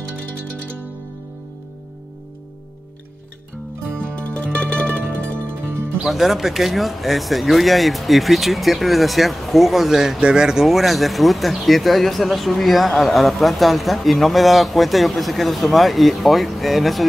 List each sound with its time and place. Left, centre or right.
0.2 s music: centre
4.1 s music: left
6.0 s speech: centre